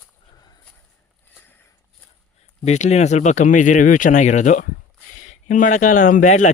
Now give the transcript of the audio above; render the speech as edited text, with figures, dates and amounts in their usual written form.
ಬಿಸಿಲಿನ ಸ್ವಲ್ಪ ಕಮ್ಮಿ ಇದ್ದರೆ ವ್ಯೂ ಚೆನ್ನಾಗಿರೋದು. ಏನು ಮಾಡೋಕ್ಕಾಗಲ್ಲ, ನಮ್ಮ ಬ್ಯಾಡ್ ಲಕ್.